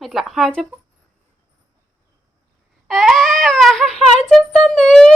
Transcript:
ఇట్లా హాయ్ చెప్పు. హాయ్ చెప్తుంది.